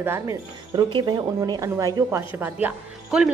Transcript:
में रुके वह उन्होंने अनुयायियों को आशीर्वाद दिया। कुल।